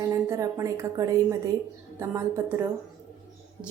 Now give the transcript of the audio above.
त्यानंतर आपण एका कढईमध्ये तमालपत्र,